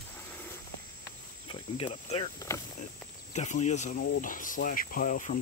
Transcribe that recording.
If I can get up there, it definitely is an old slash pile from